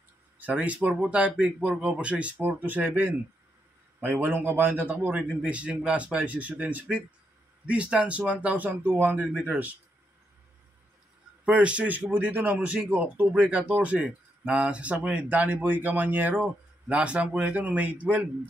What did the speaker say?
Sa race 4 po tayo, pick 4, cover size 4 to 7. May walong kabayo tatakbo, rating basis in class 5, 6 to 10 split. Distance 1,200 meters. First choice ko po dito, number 5, October 14. Nasa po ni Danny Boy Camañero. Last time po nito, no May 12.